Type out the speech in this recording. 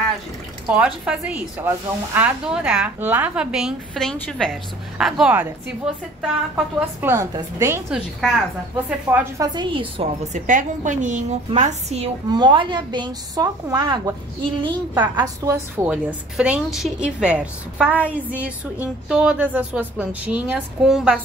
Pode fazer isso, elas vão adorar. Lava bem frente e verso. Agora, se você tá com as tuas plantas dentro de casa, você pode fazer isso, ó. Você pega um paninho macio, molha bem só com água e limpa as tuas folhas, frente e verso. Faz isso em todas as suas plantinhas com bastante